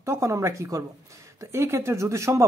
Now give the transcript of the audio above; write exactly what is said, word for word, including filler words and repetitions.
তখন আমরা কি করব? তো এই ক্ষেত্রে যদি সম্ভব।